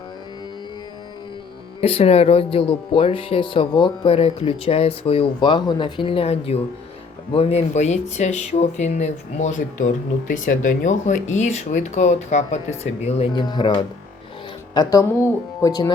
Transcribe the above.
Після розділу Польщі Совок переключає свою увагу на Фінляндію, бо він боїться, що фіни можуть торгнутися до нього і швидко отхапати собі Ленінград. А тому починає.